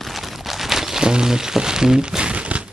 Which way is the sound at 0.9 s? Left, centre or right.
Right.